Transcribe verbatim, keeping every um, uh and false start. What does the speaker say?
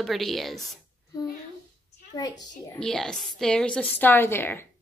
Liberty is? Mm-hmm. Right here. Yes, there's a star there.